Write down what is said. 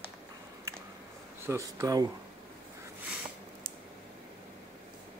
Состав.